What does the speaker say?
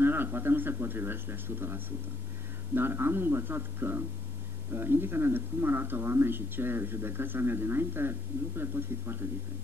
General, poate nu se potrivește 100%, dar am învățat că, indiferent de cum arată oameni și ce judecăți am eu dinainte, lucrurile pot fi foarte diferite.